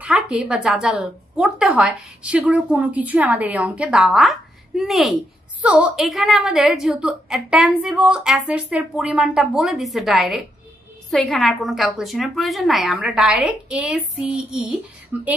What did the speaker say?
থাকে বা যা যা করতে হয়, সেগুলোর কোনো কিছুই আমাদের এই অঙ্কে দেওয়া নেই। সো এখানে আমাদের যেহেতু ট্যানজিবল অ্যাসেটস এর পরিমাণটা বলে দিছে ডাইরেক্ট, সো এখানে আর কোনো ক্যালকুলেশনের প্রয়োজন নাই। আমরা ডাইরেক্ট ACE।